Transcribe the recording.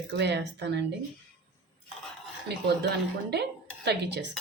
ఎక్కువే వేస్తానండి, మీకు వద్దు అనుకుంటే తగ్గించేసుకో.